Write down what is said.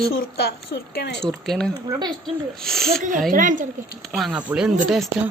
സുർക്കാണ്. മാങ്ങാപ്പുളി എന്ത് ടേസ്റ്റാ.